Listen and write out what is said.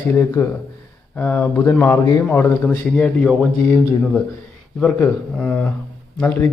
രാശിയിലേക്ക് ബുധൻ മാറുകയും അവിടെ നിൽക്കുന്ന ശനിയായിട്ട് യോഗം ചെയ്യുകയും ചെയ്യുന്നത് ഇവർക്ക് നല്ല രീതിയിൽ.